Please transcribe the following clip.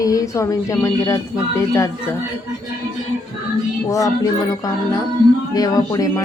ही स्वामींच्या मंदिरामध्ये जात जा व आपली मनोकामना देवापुढे.